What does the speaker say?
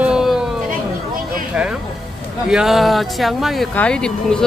이렇게. 이야, 치앙마이 과일이 풍성.